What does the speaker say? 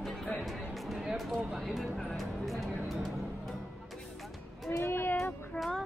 We are